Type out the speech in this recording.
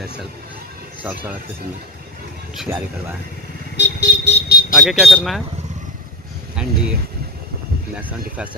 सब सड़क के समय तैयारी करवाए। आगे क्या करना है? NDA, national defence.